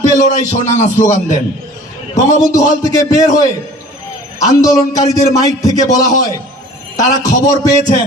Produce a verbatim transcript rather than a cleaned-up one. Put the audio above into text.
লড়াই সহ নানা স্লোগান দেন। বঙ্গবন্ধু হল থেকে বের হয়ে আন্দোলনকারীদের মাইক থেকে বলা হয়, তারা খবর পেয়েছেন।